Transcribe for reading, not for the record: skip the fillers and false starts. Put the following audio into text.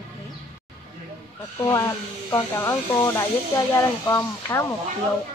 Cô ạ, con cảm ơn cô đã giúp cho gia đình con 1 tháng 1 triệu.